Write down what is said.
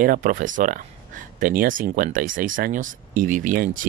Era profesora, tenía 56 años y vivía en Chile.